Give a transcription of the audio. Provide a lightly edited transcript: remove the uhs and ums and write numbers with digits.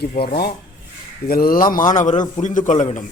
போடுறோம். இதெல்லாம் மாணவர்கள் புரிந்து கொள்ள வேண்டும்.